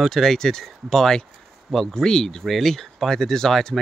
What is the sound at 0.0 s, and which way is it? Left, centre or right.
Speech, centre.